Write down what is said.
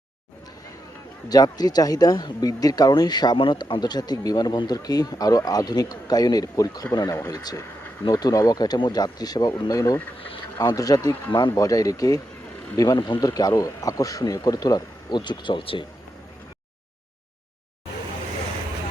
যাত্রী চাহিদা বৃদ্ধির কারণে শাহ আমানত আন্তর্জাতিক বিমানবন্দরকে আরও আধুনিকায়নের পরিকল্পনা নেওয়া হয়েছে। নতুন অবকাঠামো, যাত্রী সেবা উন্নয়ন ও আন্তর্জাতিক মান বজায় রেখে বিমানবন্দরকে আরও আকর্ষণীয় করে তোলার উদ্যোগ চলছে।